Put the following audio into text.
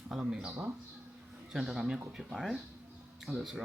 အားလုံးမင်္ဂလာပါ။ကျွန်တော်ဒေါက်တာမြတ်ကိုဖြစ်ပါတယ်အဲ့လိုဆို။